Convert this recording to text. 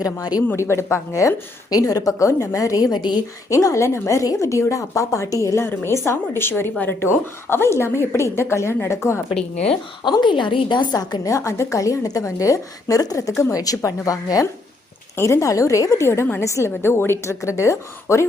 மாதிரி முடிவெடுப்பாங்க. இன்னொரு பக்கம் நம்ம ரேவதி, எங்கால நம்ம ரேவதியோட அப்பா பாட்டி எல்லாருமே சாமுண்டீஸ்வரி வரட்டும், அவ இல்லாமல் எப்படி இந்த கல்யாணம் நடக்கும் அப்படின்னு அவங்க எல்லாரும் இதான் சாக்குன்னு அந்த கல்யாணத்தை வந்து நிறுத்துறதுக்கு முயற்சி பண்ணுவாங்க. இருந்தாலும் ரேவதியோட மனசுல வந்து ஓடிட்டு இருக்கிறது ஒரே